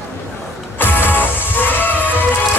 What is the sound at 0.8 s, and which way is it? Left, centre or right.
Music, left.